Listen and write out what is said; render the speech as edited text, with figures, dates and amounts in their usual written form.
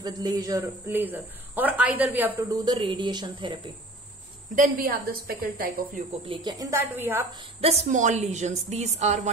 With laser, or either we have to do the radiation therapy. Then we have the speckled type of leukoplakia. In that we have the small lesions. These are 1